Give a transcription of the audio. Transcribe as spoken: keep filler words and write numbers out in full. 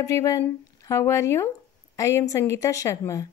Everyone, how are you? I am Sangeeta Sharma.